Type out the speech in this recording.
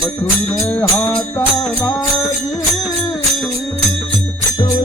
मथुर हाता लागी.